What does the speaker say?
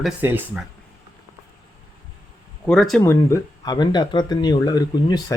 Salesman. കുറച്ച് മുൻപ് അവന്റെ അത്ര തന്നെയുള്ള ഒരു കുഞ്ഞു.